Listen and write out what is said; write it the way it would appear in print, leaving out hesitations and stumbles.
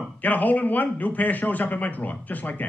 Get a hole in one, new pair shows up in my drawer. Just like that.